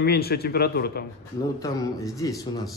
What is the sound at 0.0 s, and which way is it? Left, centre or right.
Speech, left.